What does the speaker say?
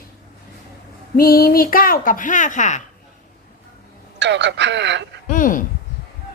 มี9กับ5ค่ะ 9กับ5 อืม